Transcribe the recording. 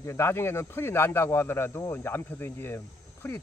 이제 나중에는 풀이 난다고 하더라도 이제 암표도 이제 풀이.